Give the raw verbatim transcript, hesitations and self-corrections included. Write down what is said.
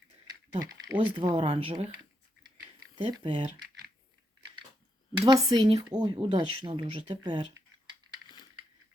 Так, ось два оранжевих. Тепер. Два синіх. Ой, удачно дуже. Тепер.